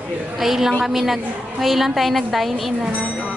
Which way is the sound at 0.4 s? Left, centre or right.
Centre.